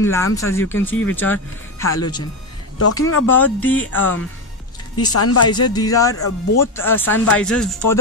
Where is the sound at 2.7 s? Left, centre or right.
Left.